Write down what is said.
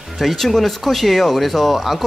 자, 이 친구는 수컷이에요. 그래서 암컷.